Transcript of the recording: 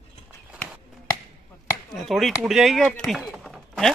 थोड़ी टूट जाएगी आपकी, हैं?